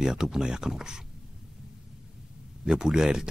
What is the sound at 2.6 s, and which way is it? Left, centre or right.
Speech, centre.